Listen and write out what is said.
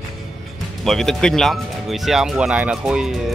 Bởi vì tôi kinh lắm, gửi xe mùa này là thôi.